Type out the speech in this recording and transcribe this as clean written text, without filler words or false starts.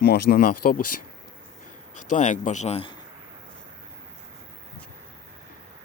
Можна на автобусі. Хто як бажає.